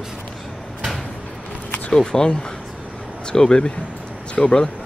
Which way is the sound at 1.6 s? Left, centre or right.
Left.